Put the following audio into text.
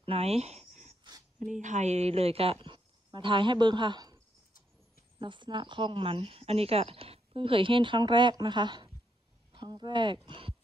ไหน นี่ไทยเลยก็ มาถ่ายให้เบิ่งค่ะ ลักษณะของมัน อันนี้ก็เพิ่งเคยเห็นครั้งแรกนะคะ ครั้งแรก